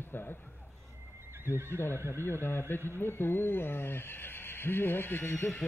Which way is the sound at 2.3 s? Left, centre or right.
Left.